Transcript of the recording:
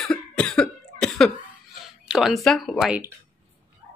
कौन सा? वाइट।